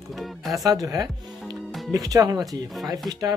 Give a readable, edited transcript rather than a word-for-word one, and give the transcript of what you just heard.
तो ऐसा जो है मिक्सचर होना चाहिए, 5 स्टार।